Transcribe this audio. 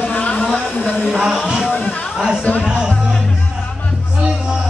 Dari Action. Aston, Aston.